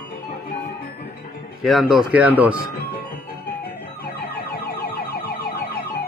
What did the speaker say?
Quedan dos, quedan dos.